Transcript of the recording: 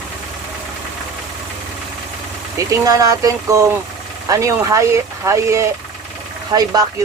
Titingnan natin kung ano yung high vacuum.